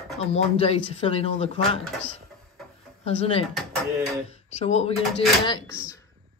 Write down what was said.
And one day to fill in all the cracks, hasn't it? Yeah. So what are we going to do next?